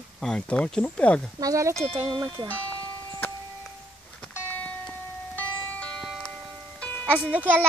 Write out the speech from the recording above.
Ah, então aqui não pega. Mas olha aqui, tem uma aqui, ó. Essa daqui é